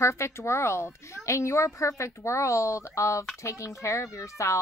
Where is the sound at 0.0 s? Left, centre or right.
Left.